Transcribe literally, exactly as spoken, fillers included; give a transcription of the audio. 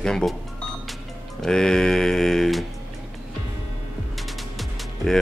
Gimbal. Hey. Yeah.